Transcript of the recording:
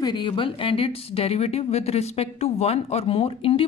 Variable and its derivative with respect to one or more independent.